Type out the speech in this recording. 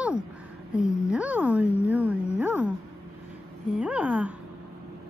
I know, I know, I know. Yeah.